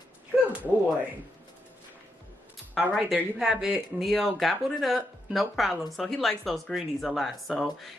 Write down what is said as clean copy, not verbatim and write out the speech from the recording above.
Good boy. All right, there you have it. Neo gobbled it up, no problem. So he likes those greenies a lot. So